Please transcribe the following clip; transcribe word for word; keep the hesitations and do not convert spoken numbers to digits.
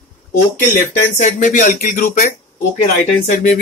ओ के left hand side में भी अल्किल ग्रुप है, ओ के right hand side में भी।